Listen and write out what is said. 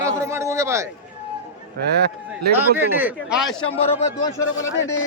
50 रुपये मांडू bye. Late बोलतो. भेंडी हा 100 रुपये, 200 रुपयाला भेंडी.